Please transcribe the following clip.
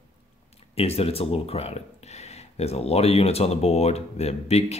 is that it's a little crowded. There's a lot of units on the board. They're big.